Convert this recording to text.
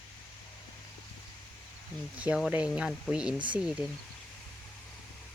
นี่เขียวได้ย้อนปุ๋ยอินทรีย์เด้นี่